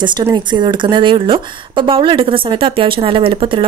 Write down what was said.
Just ഒന്ന് mix ചെയ്ത് കൊടുക്കുന്നതേ ഉള്ളൂ. അപ്പോൾ ബൗൾ എടുക്കുന്ന സമയത്ത് അത്യാവശ്യം നല്ല വലുപ്പത്തിലുള്ള